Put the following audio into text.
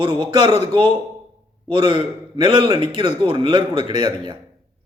ஒரு உட்கார்றதுக்கோ ஒரு நிழலில் நிற்கிறதுக்கோ ஒரு நிழல் கூட கிடையாதுங்க.